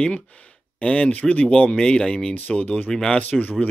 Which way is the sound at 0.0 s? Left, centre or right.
Left.